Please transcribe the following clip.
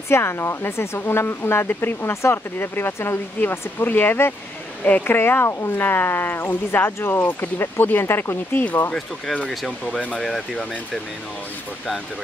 Anziano, nel senso una sorta di deprivazione uditiva, seppur lieve, crea un disagio che può diventare cognitivo. Questo credo che sia un problema relativamente meno importante.